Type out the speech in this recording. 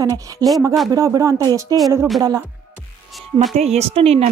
ಲೇ ಮಗ ಬಿಡೋ ಬಿಡೋ ಅಂತ ಎಷ್ಟೇ ಹೇಳಿದ್ರು ಬಿಡಲ್ಲ. ಮತ್ತು ಎಷ್ಟು ನೀನು.